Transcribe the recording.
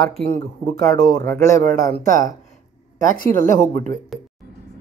Parking ಹುಡುಕಾಡೋ ರಗಳೆ ಬೇಡ ಅಂತ ಟ್ಯಾಕ್ಸಿನಲ್ಲೇ ಹೋಗ್ಬಿಟ್ವಿ.